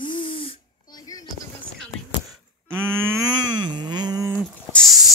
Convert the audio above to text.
Well, I hear another bus coming.